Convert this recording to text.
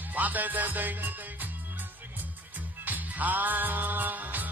One, ding, ding, ding. Ah.